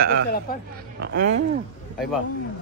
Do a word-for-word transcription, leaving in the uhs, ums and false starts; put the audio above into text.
Ah, uh, ahí va.